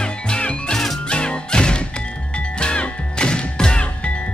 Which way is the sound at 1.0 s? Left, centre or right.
Left.